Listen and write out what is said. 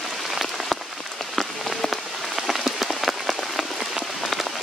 (no speech)